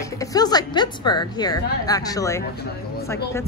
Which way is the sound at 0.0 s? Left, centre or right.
Centre.